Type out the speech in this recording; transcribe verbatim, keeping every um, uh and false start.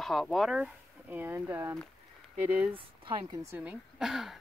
Hot water, and um, it is time consuming.